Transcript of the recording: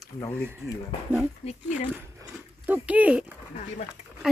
น้องนิกกี้เลย นิกกี้นะ ตุ๊กกี้ นิกกี้ไหม